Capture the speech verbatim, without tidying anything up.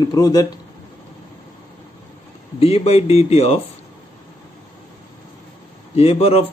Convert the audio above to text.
Prove that d by dt of a bar of.